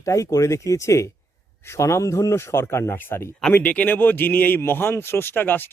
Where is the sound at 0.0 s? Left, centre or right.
Left.